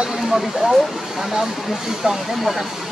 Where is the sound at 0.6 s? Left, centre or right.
Centre.